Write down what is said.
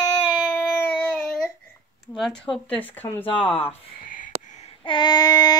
Let's hope this comes off.